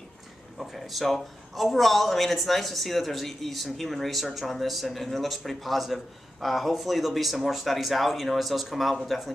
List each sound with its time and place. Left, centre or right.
0.6 s speech: centre